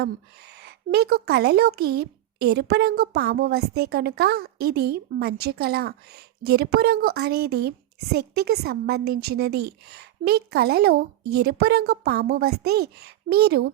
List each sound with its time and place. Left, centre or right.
0.6 s speech: right